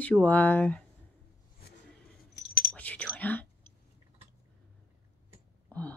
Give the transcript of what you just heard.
You are. What you doing, huh? Oh.